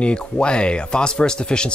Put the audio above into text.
Unique way. Phosphorus deficiency.